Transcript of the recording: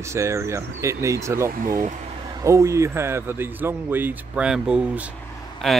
This area, it needs a lot more. All you have are these long weeds, brambles,